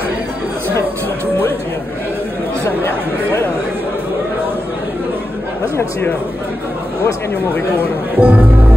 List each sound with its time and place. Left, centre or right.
8.2 s speech: right